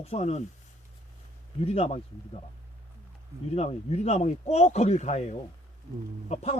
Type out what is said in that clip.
복숭아는 유리나방이 있어요. 유리나방. 유리나방이 꼭 거길 가해요. 아, 파가.